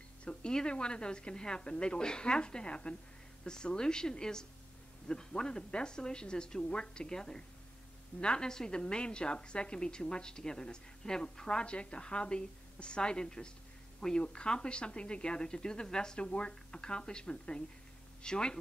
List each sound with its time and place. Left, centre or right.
0.2 s a woman's voice: left